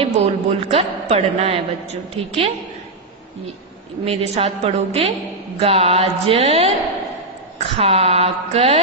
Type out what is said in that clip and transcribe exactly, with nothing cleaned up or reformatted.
बोल बोल कर पढ़ना है बच्चों, ठीक है? मेरे साथ पढ़ोगे। गाजर खाकर।